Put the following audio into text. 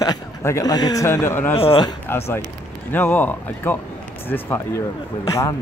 Like I turned up and I was like, you know what? I got to this part of Europe with a van.